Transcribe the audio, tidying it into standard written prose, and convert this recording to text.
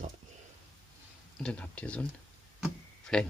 So. Und dann habt ihr so ein Flensburg.